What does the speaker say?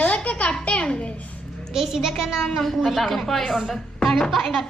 അതൊക്കെ കട്ടയാണ് guys. Guys, ഇതൊക്കെ നമുക്ക് ഉരുക്കണം. തണുപ്പായോണ്ട്. തണുപ്പായിട്ട്.